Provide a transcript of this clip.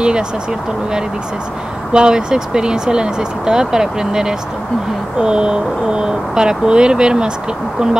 Llegas a cierto lugar y dices: "Wow, esa experiencia la necesitaba para aprender esto", o para poder ver más con